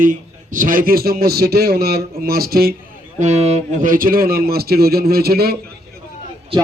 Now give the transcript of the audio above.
37 নম্বর সিটে ওনার মাছটি হয়েছিল, ওনার মাছটির ওজন হয়েছিল।